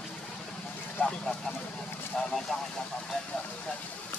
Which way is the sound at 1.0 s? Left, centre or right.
Left.